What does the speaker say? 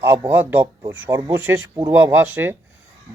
আবহাওয়া দপ্তর। সর্বশেষ পূর্বাভাসে।